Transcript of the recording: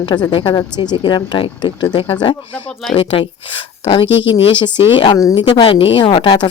যে দেখা যাচ্ছে, যে গ্রামটা একটু একটু দেখা যায়, তো এটাই। তো আমি কি কি নিয়ে এসেছি নিতে পারিনি, হঠাৎ।